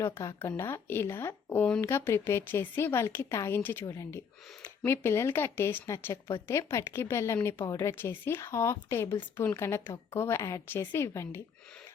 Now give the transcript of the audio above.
కాకుండా ఇలా ఓన్గా ప్రిపేర్ చేసి వాళ్ళకి తాగించి చూడండి. మీ పిల్లలకి ఆ టేస్ట్ నచ్చకపోతే పటికి బెల్లంని పౌడర్ చేసి half table spoon కన్నా తక్కువ యాడ్ చేసి ఇవ్వండి.